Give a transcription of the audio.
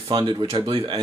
Funded, which I believe